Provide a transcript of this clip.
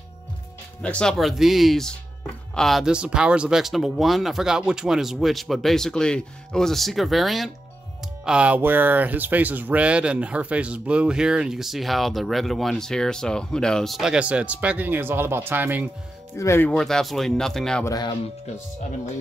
Next up are these. This is Powers of X number 1. I forgot which one is which, but basically it was a secret variant where his face is red and her face is blue here, and you can see how the regular one is here. So who knows? Like I said, speccing is all about timing. These may be worth absolutely nothing now, but I have them because I've been lazy.